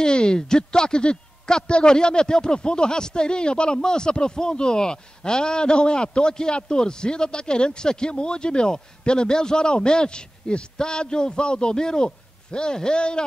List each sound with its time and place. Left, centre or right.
0.0 s a man's voice: left